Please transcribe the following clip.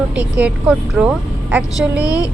Ticket ಕೊಟ್ಟರು actually.